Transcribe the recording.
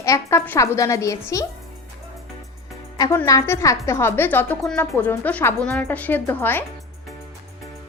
1 cup সাবুদানা দিয়েছি। এখন নাড়তে থাকতে হবে যতক্ষণ না পর্যন্ত সাবুদানাটা সেদ্ধ হয়।